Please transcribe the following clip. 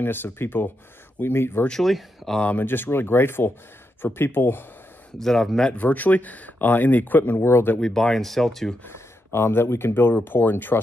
Of people we meet virtually, and just really grateful for people that I've met virtually in the equipment world that we buy and sell to, that we can build rapport and trust.